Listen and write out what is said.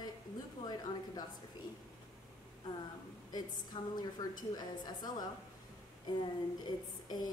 Lupoid onychodystrophy. It's commonly referred to as SLO, and it's a